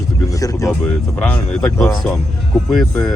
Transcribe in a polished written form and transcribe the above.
Тобі не Херню. сподобається, правильно? І так во всьому. Купити.